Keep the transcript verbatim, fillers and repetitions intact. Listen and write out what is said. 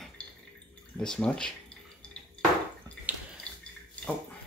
This much. Oh.